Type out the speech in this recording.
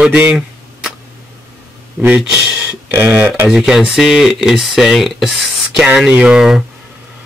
Loading, which as you can see is saying scan your